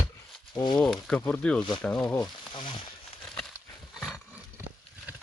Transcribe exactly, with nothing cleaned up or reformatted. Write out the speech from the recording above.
Oo, kıpırdıyor zaten. Oho. Tamam.